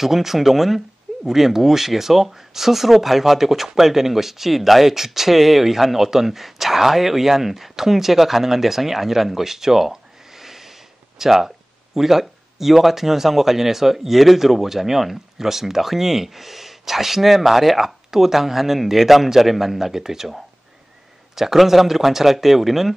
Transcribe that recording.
죽음 충동은 우리의 무의식에서 스스로 발화되고 촉발되는 것이지 나의 주체에 의한 어떤 자아에 의한 통제가 가능한 대상이 아니라는 것이죠. 자, 우리가 이와 같은 현상과 관련해서 예를 들어보자면 이렇습니다. 흔히 자신의 말에 압도당하는 내담자를 만나게 되죠. 자, 그런 사람들을 관찰할 때 우리는